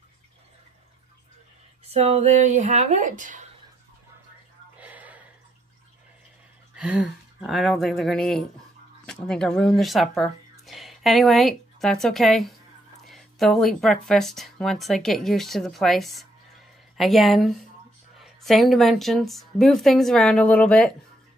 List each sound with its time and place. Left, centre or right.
1.9 s speech: centre
4.7 s gasp: centre
6.7 s a woman's voice: centre